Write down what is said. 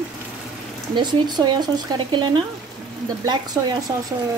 இந்த sweet soya sauce கிடைக்கலன்னா இந்த பிளாக் சோயா சாஸை.